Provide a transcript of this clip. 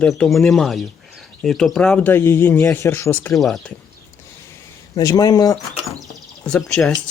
Я в тому не маю. І то правда, її нехер що скривати. Значить, маємо запчасть.